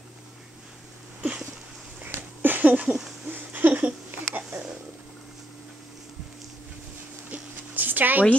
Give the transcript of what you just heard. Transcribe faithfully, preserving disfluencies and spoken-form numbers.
Uh-oh. She's trying. Where are you